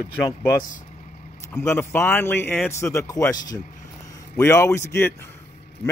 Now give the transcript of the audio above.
Junk Bus. I'm going to finally answer the question. We always get